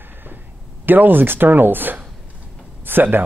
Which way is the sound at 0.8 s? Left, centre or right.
Right.